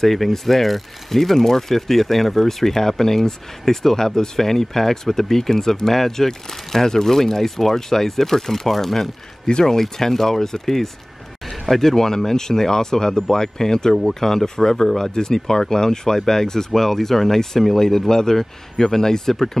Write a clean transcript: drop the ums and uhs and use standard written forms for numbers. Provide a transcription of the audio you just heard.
Savings there. And even more 50th anniversary happenings. They still have those fanny packs with the Beacons of Magic. It has a really nice large size zipper compartment. These are only $10 a piece. I did want to mention they also have the Black Panther Wakanda Forever Disney Park Loungefly bags as well. These are a nice simulated leather. You have a nice zipper